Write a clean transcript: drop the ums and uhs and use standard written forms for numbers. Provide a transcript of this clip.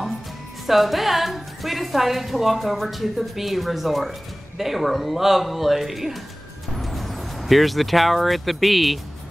So then we decided to walk over to the Bee Resort. They were lovely. Here's the tower at the Bee.